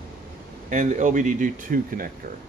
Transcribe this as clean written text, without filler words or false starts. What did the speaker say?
and the OBD2 connector.